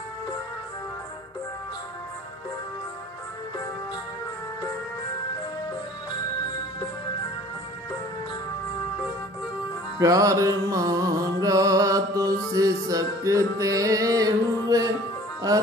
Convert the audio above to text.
प्यार मांगा तो सिसकते हुए।